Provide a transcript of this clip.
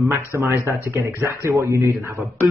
Maximize that to get exactly what you need and have a